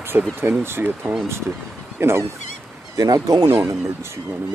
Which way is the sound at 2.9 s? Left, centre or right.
Right.